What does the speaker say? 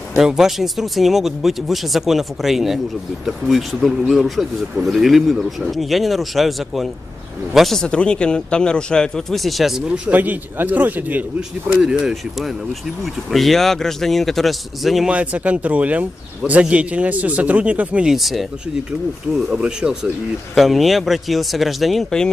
Ваши инструкции не могут быть выше законов Украины. Не может быть. Так вы, что, вы нарушаете закон или мы нарушаем? Я не нарушаю закон. Ваши сотрудники там нарушают. Вот вы сейчас Ну, нарушаете. Пойдите, откройте дверь. Вы же не проверяющий, правильно? Вы же не будете проверять. Я гражданин, который занимается контролем за деятельностью отношении кого вы сотрудников милиции. В отношении кого, кто обращался и Ко мне обратился гражданин по имени